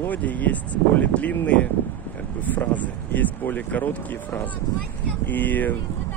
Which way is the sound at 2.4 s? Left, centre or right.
Left.